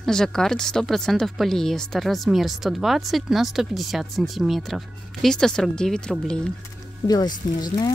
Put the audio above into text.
Жаккард 100% полиэстер. Размер 120 на 150 сантиметров. 349 рублей. Белоснежная.